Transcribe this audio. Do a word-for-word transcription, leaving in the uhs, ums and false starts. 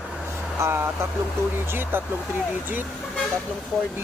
Ah, tatlong two digit, tatlong three digit, tatlong four digit.